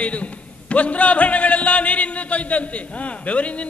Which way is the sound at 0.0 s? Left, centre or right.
Left.